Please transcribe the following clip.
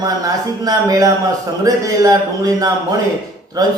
નાસિકના મેળામાં સંગ્રહ થયેલા ડુંગળીના મણે 300.